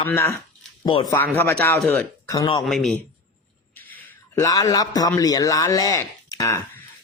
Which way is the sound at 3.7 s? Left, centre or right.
Centre.